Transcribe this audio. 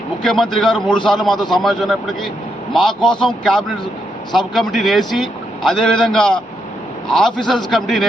ముఖ్యమంత్రి గారు 3 సార్లు మాతో సమావేశమైనప్పటికీ మా కోసం క్యాబినెట్ సబ్ కమిటీని వేసి, అదేవిధంగా ఆఫీసర్స్ కమిటీని.